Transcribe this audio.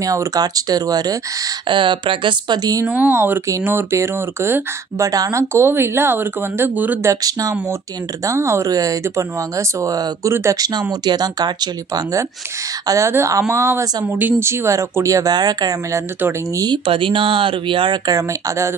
அவர் காட்சி தருவார். பிரகஸ்பதினும் அவருக்கு இன்னொரு பேரும் இருக்குது. பட் ஆனால் கோவிலில் அவருக்கு வந்து குரு தட்சிணாமூர்த்தி என்று தான் அவர் இது பண்ணுவாங்க. ஸோ குரு தட்சிணாமூர்த்தியாக தான் காட்சி அளிப்பாங்க. அதாவது அமாவாசை முடிஞ்சு வரக்கூடிய வியாழக்கிழமையிலேருந்து தொடங்கி 16 வியாழக்கிழமை, அதாவது.